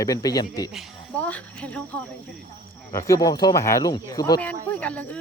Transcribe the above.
เป็นไปเยี่ยมติ บ่ให้หลวงพ่อไปเยี่ยม ก็คือบ่โทรมาหาลุงคือบ่ แม่นคุยกันเรื่อง